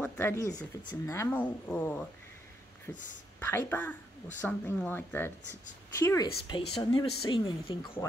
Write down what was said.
What that is, if it's enamel or if it's paper or something like that. It's a curious piece. I've never seen anything quite.